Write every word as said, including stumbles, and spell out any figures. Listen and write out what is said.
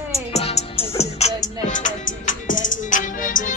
This is that neck, that Gucci, that Louis, that.